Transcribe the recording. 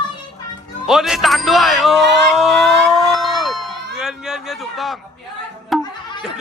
โอ้ได้ตังค์ด้วย โอ้ยเงินเงินเงินถูกต้อง